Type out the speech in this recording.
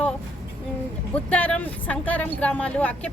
బుద్ధారం, సంకారం గ్రామాలు,